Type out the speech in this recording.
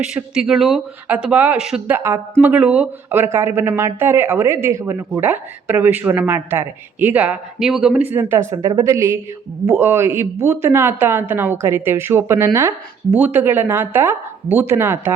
ಶಕ್ತಿಗಳು ಅಥವಾ ಶುದ್ಧ ಆತ್ಮಗಳು ಅವರ ಕಾರ್ಯವನ್ನು ಮಾಡ್ತಾರೆ, ಅವರೇ ದೇಹವನ್ನು ಕೂಡ ಪ್ರವೇಶವನ್ನು ಮಾಡ್ತಾರೆ. ಈಗ ನೀವು ಗಮನಿಸಿದಂಥ ಸಂದರ್ಭದಲ್ಲಿ ಈ ಭೂತನಾಥ ಅಂತ ನಾವು ಕರಿತೇವೆ ಶಿವಪ್ಪನನ್ನು, ಭೂತಗಳ ನಾಥ ಭೂತನಾಥ.